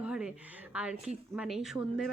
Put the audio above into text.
ঘরে। আর কি মানে এই সন্ধে।